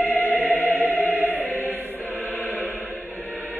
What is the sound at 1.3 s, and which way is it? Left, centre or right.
Choir, left.